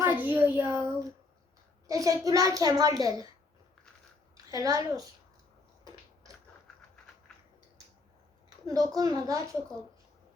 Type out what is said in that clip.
Acıyor ya. Teşekkürler Kemal dedi. Helal olsun. Dokunma, daha çok olur.